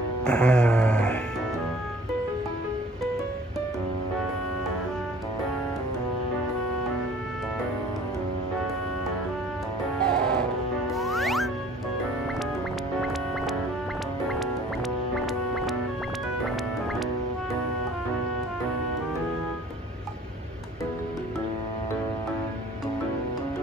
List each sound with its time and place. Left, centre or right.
0.2 s music: centre
10.0 s music: centre
15.1 s music: centre